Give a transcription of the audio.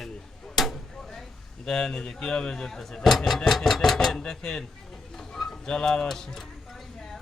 দেখেন এই যে কিভাবে জ্বলতেছে, দেখেন দেখেন দেখেন দেখেন জ্বলার।